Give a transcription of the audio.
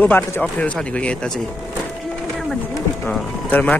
यो बाटो चाहिँ अप्ठ्यारो छ नि यता चाहिँ। तर।